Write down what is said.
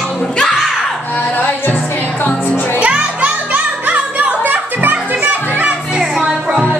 Go! That I just can't concentrate. Go, go, go, go, go! Faster, faster, faster, faster! My pride.